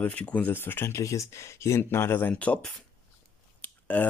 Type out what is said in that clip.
Figuren selbstverständlich ist. Hier hinten hat er seinen Zopf.